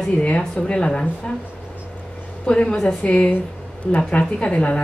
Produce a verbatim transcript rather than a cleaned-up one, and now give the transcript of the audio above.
Ideas sobre la danza. Podemos hacer la práctica de la danza.